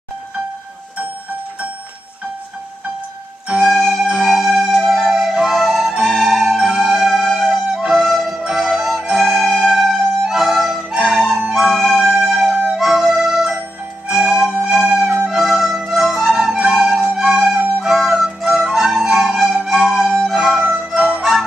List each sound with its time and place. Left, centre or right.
3.5 s music: centre
7.5 s music: centre
15.2 s flute: centre
16.7 s music: centre
17.8 s flute: centre
19.5 s music: centre
20.6 s music: right
21.2 s music: centre